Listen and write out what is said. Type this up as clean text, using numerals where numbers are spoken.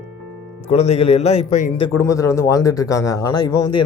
குழந்தைகள் எல்லாம் இப்போ இந்த குடும்பத்தில் வந்து வாழ்ந்துட்டு இருக்காங்க. ஆனால் இவன் வந்து